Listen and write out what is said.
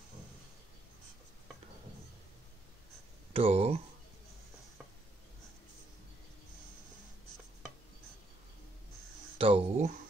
To. Tau.